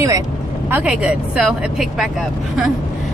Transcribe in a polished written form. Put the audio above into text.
Anyway, okay, good. So it picked back up.